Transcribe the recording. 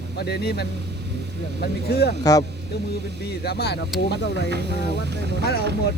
มาเดี๋ยวนี้มันมีเครื่อง ครับ เครื่องมือเป็นบีสามารถ อุณหภูมิเท่าไหร่มาวัดได้หมด มันเอาหมด